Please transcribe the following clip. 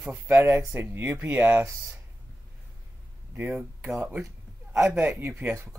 For FedEx and UPS. Dear God, which I bet UPS will.